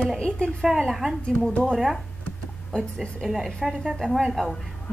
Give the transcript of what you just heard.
لقيت الفعل عندي مضارع، الفعل ثلاث أنواع. الأول.